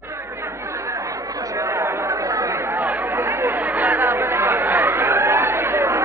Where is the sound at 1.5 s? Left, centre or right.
Right.